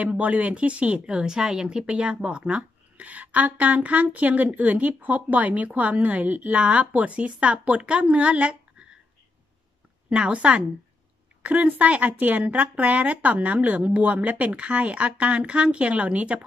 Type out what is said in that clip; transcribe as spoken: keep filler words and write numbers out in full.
บริเวณที่ฉีด เออใช่ อย่างที่ป้ายาบอกเนาะ อาการข้างเคียงอื่นๆที่พบบ่อยมีความเหนื่อยล้า ปวดศีรษะ ปวดกล้ามเนื้อและ หนาวสั่น คลื่นไส้อาเจียน รักแร้และต่อมน้ำเหลืองบวมและเป็นไข้ อาการข้างเคียงเหล่านี้จะพ